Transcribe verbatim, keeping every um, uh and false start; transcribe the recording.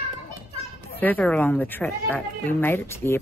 Further along the trip, but we made it to the airport.